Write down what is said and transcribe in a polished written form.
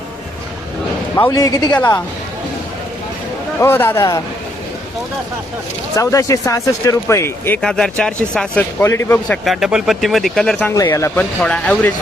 माऊली, किती गेला? ओ दादा, 1466 रुपये, 1466. क्वालिटी बघू शकता, डबल पत्तीमध्ये कलर चांगला आहे याला पण थोडा ॲव्हरेज.